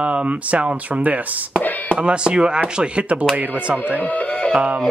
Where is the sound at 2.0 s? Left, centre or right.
Right.